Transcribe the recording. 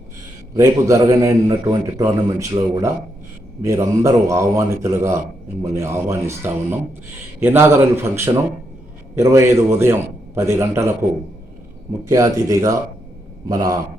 రేపు జరగనున్నటువంటి టోర్నమెంట్స్లో కూడా మీరందరూ ఆహ్వానితులుగా మిమ్మల్ని ఆహ్వానిస్తూ ఉన్నాం. ఇనాగరల్ ఫంక్షను 25 ఉదయం 10 గంటలకు ముఖ్య అతిథిగా మన